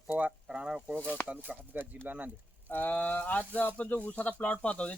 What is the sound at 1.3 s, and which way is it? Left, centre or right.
Speech, right.